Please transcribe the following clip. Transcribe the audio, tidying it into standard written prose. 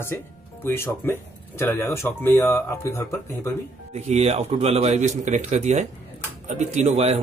से पूरी शॉप में चला जाएगा, शॉप में या आपके घर पर कहीं पर भी। देखिए ये आउटपुट वाला वायर भी इसमें कनेक्ट कर दिया है। अभी तीनों वायर।